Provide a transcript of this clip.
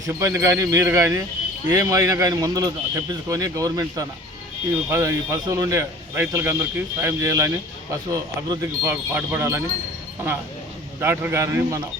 సిబ్బంది కానీ మీరు కానీ ఏమైనా కానీ మందులు తెప్పించుకొని గవర్నమెంట్ తన ఈ పశువులు ఉండే రైతులకు అందరికీ సాయం చేయాలని, పశువు అభివృద్ధికి పాటుపడాలని మన డాక్టర్ గారిని మన.